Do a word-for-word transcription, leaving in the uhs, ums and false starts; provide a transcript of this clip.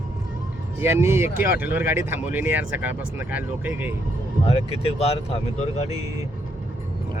यांनी एकी हॉटेलवर गाडी थांबवली नाही यार सकाळपासून. काय लोक काही. अरे, किती बार थांबतो रे गाडी.